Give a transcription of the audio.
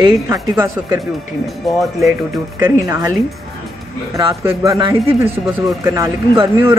8:30 को सोकर भी उठी मैं, बहुत लेट उठी, उठ कर ही नहा ली। रात को एक बार नहाई थी, फिर सुबह सुबह उठकर नहा ली, क्योंकि गर्मी हो।